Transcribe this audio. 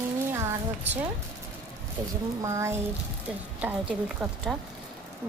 আর হচ্ছে এই যে মা এই টেবিল ক্লথটা।